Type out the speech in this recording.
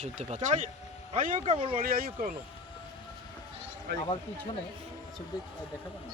শুনতে পাচ্ছেন। আমার পিছনে দেখাবেন।